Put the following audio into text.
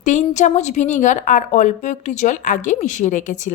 3 চামচ ভিনিগার আর অল্প একটু জল আগে মিশিয়ে রেখেছিলাম।